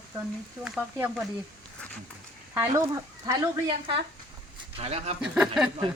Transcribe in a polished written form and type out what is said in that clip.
ตอนนี้ช่วงพักเที่ยงพอดี ถ่ายรูปถ่ายรูปหรือยังคะ ถ่ายแล้วครับผมถ่ายเรียบร้อย